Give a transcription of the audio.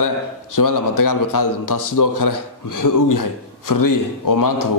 Somaliland ma dagaal bay qaadi doontaa? Sidoo kale muxuu ogyahay Firdhiye oo maanta?